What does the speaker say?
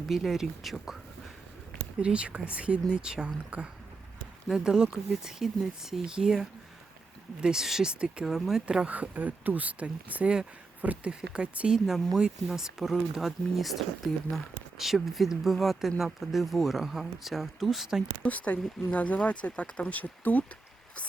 Біля річок. Річка Східничанка. Недалеко від Східниці є десь в 6 кілометрах Тустань. Це фортифікаційна митна споруда, адміністративна, щоб відбивати напади ворога. Оця Тустань. Тустань називається так, тому що тут.